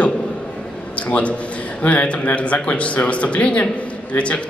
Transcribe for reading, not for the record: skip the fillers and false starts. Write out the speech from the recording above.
Вот. Ну и на этом, наверное, закончу свое выступление. Для тех,